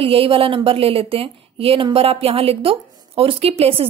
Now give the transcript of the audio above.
यही वाला नंबर ले लेते हैं, ये नंबर आप यहाँ लिख दो और उसकी प्लेसेस।